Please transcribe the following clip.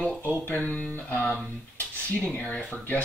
Open seating area for guests.